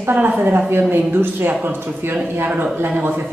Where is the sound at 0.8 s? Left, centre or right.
Right.